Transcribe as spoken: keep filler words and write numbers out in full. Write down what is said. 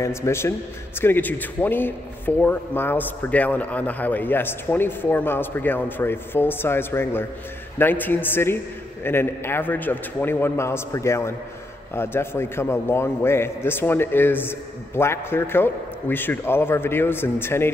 Transmission. It's gonna get you twenty-four miles per gallon on the highway. Yes, twenty-four miles per gallon for a full-size Wrangler. nineteen city and an average of twenty-one miles per gallon. Uh, definitely come a long way. This one is black clear coat. We shoot all of our videos in ten eighty.